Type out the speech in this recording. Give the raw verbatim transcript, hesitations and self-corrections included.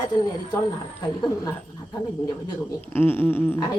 നെരിച്ചോളം നടക്കാം, ഇതൊന്നും നട- നടക്കാൻ കഴിയില്ല, വലിയ തുണി. ഉം, ഉം, ഉം. ആ.